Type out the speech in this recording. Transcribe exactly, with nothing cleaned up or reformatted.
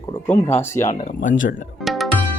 கொடுக்கும். ராசியா நிறம் மஞ்சள் நிறம்.